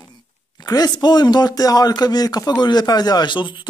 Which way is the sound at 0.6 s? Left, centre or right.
Left.